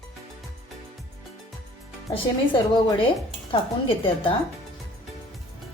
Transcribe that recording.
असे मी सर्व वडे थापून घेते आता.